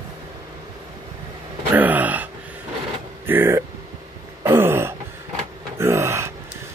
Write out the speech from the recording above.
Yeah.